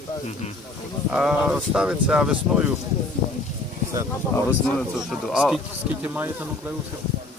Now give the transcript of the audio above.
А ставиться весною. Все. А весною це вже Скільки маєте нуклеусів?